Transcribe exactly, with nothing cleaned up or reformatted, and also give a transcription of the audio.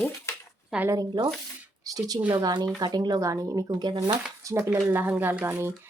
టైలరింగ్లో, స్టిచ్చింగ్లో కానీ, కటింగ్లో కానీ, మీకు ఇంకేదన్నా చిన్నపిల్లల లెహంగాలు కానీ.